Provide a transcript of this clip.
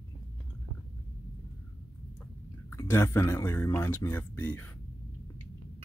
Definitely reminds me of beef.